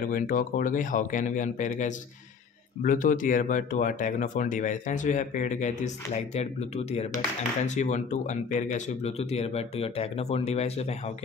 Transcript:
Going to talk about guys how can we unpair guys Bluetooth earbud to our Tecno phone device. Friends, we have paired guys this like that Bluetooth earbud, and friends, we want to unpair guys your Bluetooth earbud to your Tecno phone device. So how can